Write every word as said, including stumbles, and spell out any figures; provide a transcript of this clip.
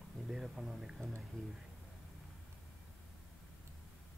Kwenye dera panaonekana hivi.